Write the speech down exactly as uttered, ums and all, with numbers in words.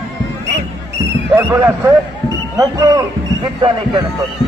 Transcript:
এরপরে আসছে মুকুল বিদ্যানিকেতন।